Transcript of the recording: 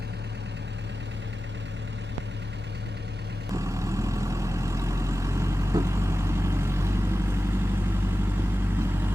(no speech)